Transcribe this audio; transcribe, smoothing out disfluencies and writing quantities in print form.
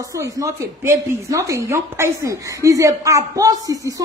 So he's not a baby, he's not a young person, he's above 60.